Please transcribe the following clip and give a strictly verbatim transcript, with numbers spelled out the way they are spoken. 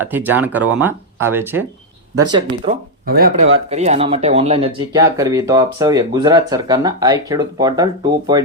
આથી જાણ કરવામાં આવે છે. દર્શક મિત્રો, હવે આપણે વાત કરીએ આના માટે ઓનલાઈન અરજી ક્યાં કરવી, તો આપ સૌએ ગુજરાત સરકારના આઈ ખેડૂત portal two point.